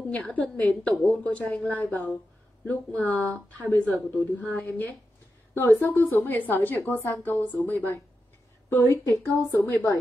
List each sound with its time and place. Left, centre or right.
0.1 s a woman's voice: centre; by 9.9 s left